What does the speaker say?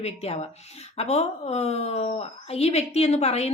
വ്യക്തിയാവാം. അപ്പോൾ ഈ വ്യക്തി എന്ന് പറയുന്ന